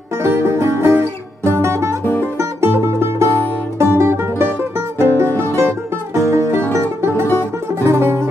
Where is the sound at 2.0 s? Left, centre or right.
Left.